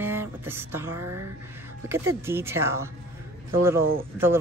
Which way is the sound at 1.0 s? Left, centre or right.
Right.